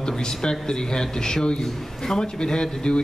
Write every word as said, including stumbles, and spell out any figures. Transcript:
The respect that he had to show you, how much of it had to do with